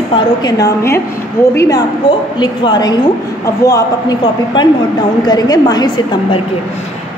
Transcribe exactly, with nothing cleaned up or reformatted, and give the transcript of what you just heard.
सिपारों के नाम हैं वो भी मैं आपको लिखवा रही हूँ। अब वो आप अपनी कॉपी पर नोट डाउन करेंगे माह सितंबर के।